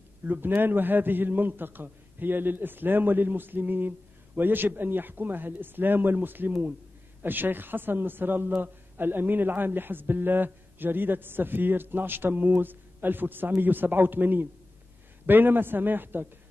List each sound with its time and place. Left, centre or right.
0.2 s a man's voice: right